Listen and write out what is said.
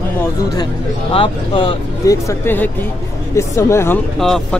मौजूद हैं। आप देख सकते हैं कि इस समय हम।